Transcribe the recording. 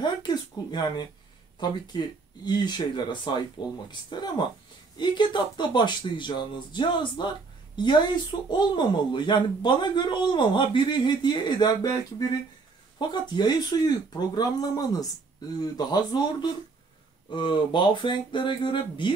Herkes yani tabii ki iyi şeylere sahip olmak ister ama ilk etapta başlayacağınız cihazlar Yaesu olmamalı. Yani bana göre olmamalı. Ha, biri hediye eder belki biri. Fakat Yaesu'yu programlamanız daha zordur. Baofeng'lere göre bir.